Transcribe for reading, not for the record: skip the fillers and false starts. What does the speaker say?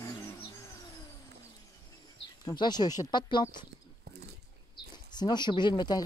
Comme ça, je n'achète pas de plantes. Sinon, je suis obligée de mettre un